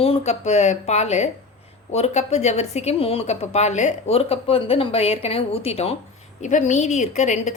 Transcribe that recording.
3 cup பால், 1 cup ஜவ்வரிசிக்கு 3 cup பால், 1 cup வந்து நம்ம ஏற்கனவே ஊற்றிட்டோம். இப்போ மீதி இருக்க 2